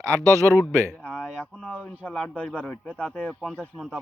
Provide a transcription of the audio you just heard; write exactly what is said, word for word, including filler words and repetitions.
আট দশ বার উঠবে। আহ, এখনো ইনশাল্লাহ আট দশ বার উঠবে, তাতে পঞ্চাশ মন।